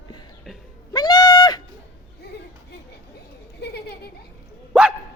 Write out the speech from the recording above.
Mangla!